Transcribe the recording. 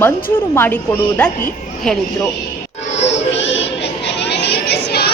ಮಂಜೂರು ಮಾಡಿಕೊಡುವುದಾಗಿ ಹೇಳಿದರು.